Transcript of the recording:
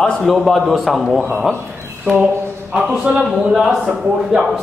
Lobha, dosa, moha. So akusala mula support the akusala.